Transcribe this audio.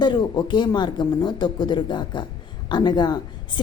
ఒకే మార్గమును తొక్కుదురుగాక. అనగా.